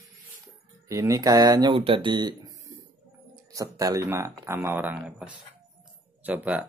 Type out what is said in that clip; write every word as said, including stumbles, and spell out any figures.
Ini kayaknya udah di setel lima sama orangnya bos. Coba.